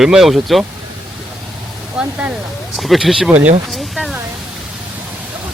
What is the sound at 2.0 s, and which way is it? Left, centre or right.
Speech, centre.